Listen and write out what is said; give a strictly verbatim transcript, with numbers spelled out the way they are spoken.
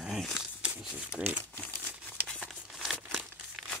Alright, this is great.